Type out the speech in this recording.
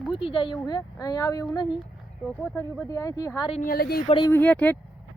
બૂતી જાય એવું છે, અહીં આવે એવું નહીં. તો કોથળીઓ બધી અહીંથી હારી ત્યાં લઈ જવી પડે એવી છે ઠેઠ.